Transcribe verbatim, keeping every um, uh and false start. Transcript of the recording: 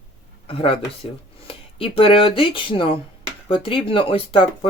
Градусів. І періодично потрібно ось так.